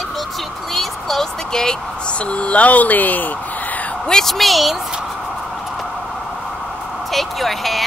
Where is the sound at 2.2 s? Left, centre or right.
Left.